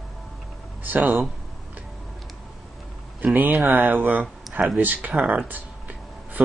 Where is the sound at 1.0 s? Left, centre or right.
Centre.